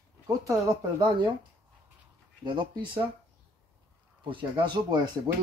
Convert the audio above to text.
Consta de dos peldaños, de dos pizzas, por si acaso pues se puede.